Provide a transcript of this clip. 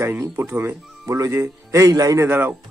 যায়নি। প্রথমে বললো যে এই লাইনে দাঁড়াও।